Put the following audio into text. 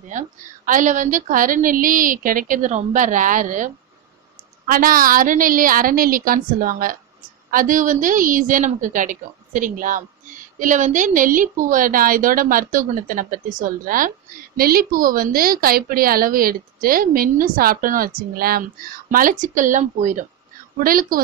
அதில் வந்து கருநெல்லி கிடைக்கிறது ரொம்ப ரேரு. ஆனால் அரைநெல்லிக்கான்னு சொல்லுவாங்க, அது வந்து ஈஸியாக நமக்கு கிடைக்கும். சரிங்களா? இதில் வந்து நெல்லிப்பூவை நான் இதோட மருத்துவ குணத்தை நான் பற்றி சொல்கிறேன். நெல்லிப்பூவை வந்து கைப்பிடி அளவு எடுத்துட்டு மென்று சாப்பிட்டோன்னு வச்சுங்களேன், மலச்சிக்கல்லாம் போயிடும். உடலுக்கு.